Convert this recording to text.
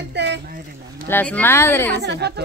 Las madres.